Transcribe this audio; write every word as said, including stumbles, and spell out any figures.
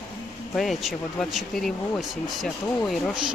Печиво двадцять чотири вісімдесят. Ой, Рошен.